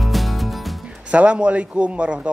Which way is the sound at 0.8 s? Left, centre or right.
Right.